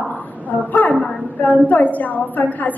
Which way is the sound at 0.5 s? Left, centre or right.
Left.